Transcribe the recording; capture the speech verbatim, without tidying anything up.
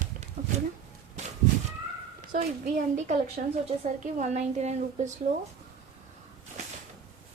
ఓకేనా? సో ఇవి అండి కలెక్షన్స్ వచ్చేసరికి one ninety nine రూపీస్లో.